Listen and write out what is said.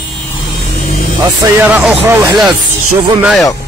السيارة أخرى وحلات، شوفوا معايا.